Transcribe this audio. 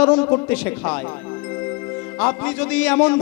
করতে শেখায়। আপনি যদি এমন।